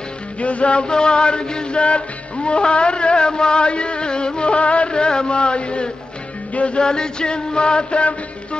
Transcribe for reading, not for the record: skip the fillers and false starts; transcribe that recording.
Güzel doğar güzel Muharrem ayı, Muharrem ayı. Güzel için matem.